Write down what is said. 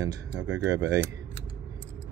And I'll go grab a